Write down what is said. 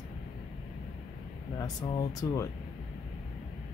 That's all to it.